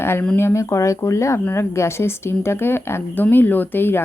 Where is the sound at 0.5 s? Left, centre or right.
Left.